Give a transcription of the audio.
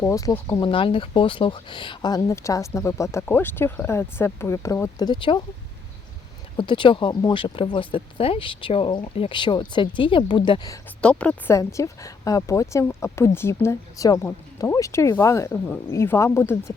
Послуг, комунальних послуг, невчасна виплата коштів, це буде приводити до чого? От до чого може приводити те, що якщо ця дія буде 100% потім подібна цьому, тому що і вам будуть.